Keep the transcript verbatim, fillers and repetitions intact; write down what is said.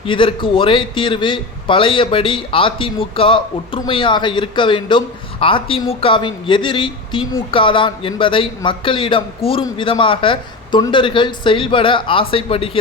இதற்கு ஒரே தீர்வு பழையபடி அதிமுக ஒற்றுமையாக இருக்க வேண்டும். அதிமுகவின் எதிரி திமுக தான் என்பதை மக்களிடம் கூறும் விதமாக தொண்டர்கள் செயல்பட ஆசைப்படுகிறார்.